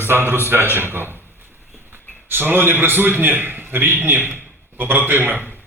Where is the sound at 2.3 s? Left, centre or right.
Right.